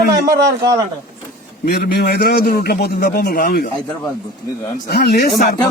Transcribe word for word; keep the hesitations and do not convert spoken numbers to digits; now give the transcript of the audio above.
కావాలంట. మీరు మేము హైదరాబాద్ రూట్లో పోతుంది తప్ప మళ్ళీ రాము ఇక. హైదరాబాద్ పోతుంది. ఆ, లేదు సార్.